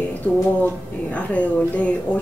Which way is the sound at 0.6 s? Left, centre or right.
Centre.